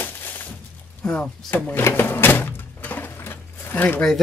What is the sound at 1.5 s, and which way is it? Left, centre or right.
Speech, left.